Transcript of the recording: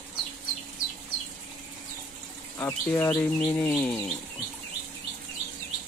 Apiary mini.